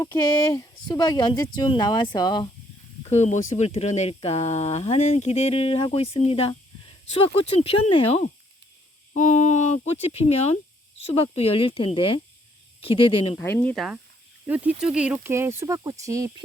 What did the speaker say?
이렇게 수박이 언제쯤 나와서 그 모습을 드러낼까 하는 기대를 하고 있습니다. 수박꽃은 피었네요. 꽃이 피면 수박도 열릴 텐데 기대되는 바입니다. 요 뒤쪽에 이렇게 수박꽃이